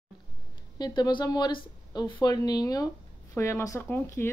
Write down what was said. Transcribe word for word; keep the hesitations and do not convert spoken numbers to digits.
Então, meus amores, o forninho foi a nossa conquista.